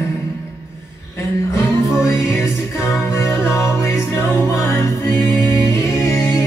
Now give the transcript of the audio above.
And then for years to come, we'll always know one thing.